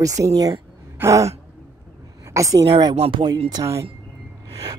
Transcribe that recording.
Senior? Huh? I seen her at one point in time.